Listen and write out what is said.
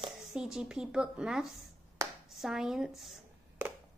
CGP book, maths, science.